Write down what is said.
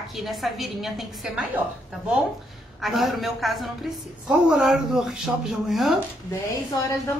Aqui nessa virinha tem que ser maior, tá bom? Aqui pro meu caso não precisa. Qual o horário do workshop de amanhã? 10 horas da